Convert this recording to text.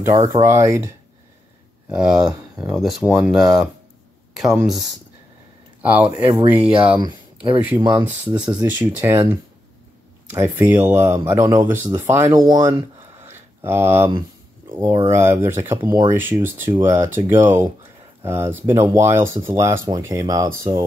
Darkryde. You know, this one comes out every few months. This is issue 10. I feel I don't know if this is the final one or there's a couple more issues to go. It's been a while since the last one came out, so